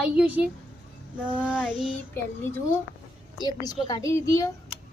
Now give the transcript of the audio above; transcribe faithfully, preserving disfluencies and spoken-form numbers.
આવી ગયું છે. ને હારી પહેલી જુઓ, એક ડીશમાં કાઢી દીધી છે.